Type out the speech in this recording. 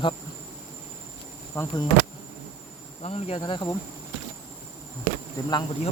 ครับ รังผึ้งครับ รังไม่ใหญ่เท่าไรครับผม เต็มรังพอดีครับ